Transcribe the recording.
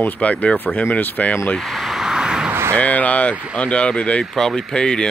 Back there for him and his family. And undoubtedly they probably paid